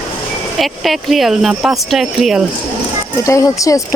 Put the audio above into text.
একটা 1 রিয়াল না, 5টা 1 রিয়াল। এটাই হচ্ছে।